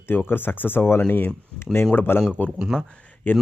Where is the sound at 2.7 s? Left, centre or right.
Centre.